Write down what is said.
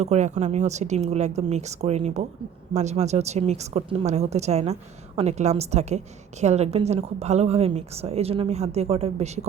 করে এখন আমি হচ্ছে ডিমগুলো একদম মিক্স করে নিব। মাঝে মাঝে হচ্ছে মিক্স করতে মানে হতে চায় না, অনেক লামস থাকে। খেয়াল রাখবেন যেন খুব ভালোভাবে মিক্স হয়। এই জন্য আমি হাত দিয়ে করাটা বেশি।